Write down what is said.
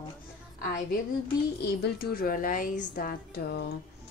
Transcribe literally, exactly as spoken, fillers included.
I will be able to realize that uh,